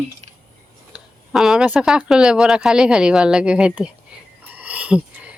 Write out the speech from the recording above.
আমার কাছে কাঁকরোলের বড়া খালি খালি ভালো লাগে খাইতে।